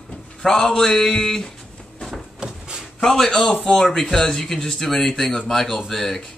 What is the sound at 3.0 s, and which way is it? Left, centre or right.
A man's voice, centre.